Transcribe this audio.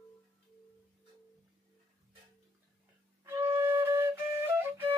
(no speech)